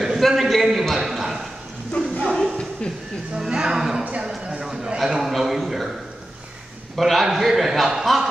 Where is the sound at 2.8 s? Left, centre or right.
Left.